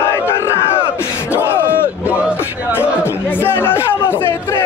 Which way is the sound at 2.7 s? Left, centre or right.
Left.